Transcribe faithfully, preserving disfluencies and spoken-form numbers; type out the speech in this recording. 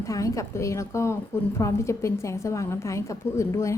ทางให้กับตัวเอง แล้วก็คุณพร้อมที่จะเป็นแสงสว่างนำทางให้กับผู้อื่นด้วย